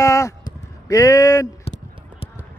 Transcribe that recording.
Bien.